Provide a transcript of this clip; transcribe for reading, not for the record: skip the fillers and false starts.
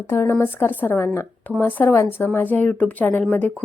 तर नमस्कार सर्वांना, तुम्हा सर्वांचं माझ्या यूट्यूब चॅनलमध्ये खूप.